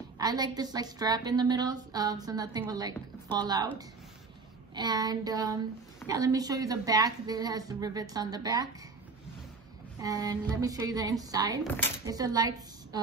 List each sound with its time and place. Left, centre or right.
0.2 s a woman's voice: centre
4.7 s a woman's voice: centre
9.9 s a woman's voice: centre